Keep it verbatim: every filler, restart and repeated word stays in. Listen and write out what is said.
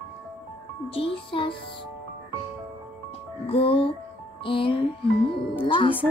Jesus go in Hmm? love. Jesus.